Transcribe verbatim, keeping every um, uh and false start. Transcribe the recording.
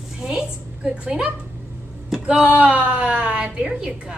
Paint. Good cleanup. Good. There you go.